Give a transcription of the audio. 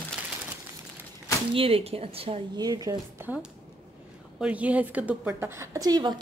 ये देखिए, अच्छा ये ड्रेस था और ये है इसका दुपट्टा। अच्छा ये।